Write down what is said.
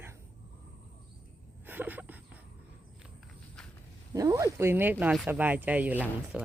นู้นปุยเมฆนอนสบายใจอยู่หลังสวน